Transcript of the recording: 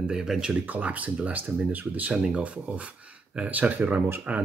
They eventually collapsed in the last 10 minutes with the sending off of Sergio Ramos.